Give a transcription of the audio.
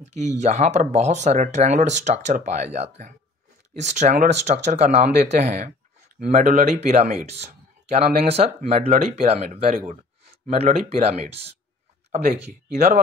कि यहाँ पर बहुत सारे ट्रायंगुलर स्ट्रक्चर पाए जाते हैं। इस ट्रायंगुलर स्ट्रक्चर का नाम देते हैं मेडुलरी पिरामिड्स। क्या नाम देंगे sir? Medullary pyramid. Very good, medullary pyramids. अब देखिए इधर।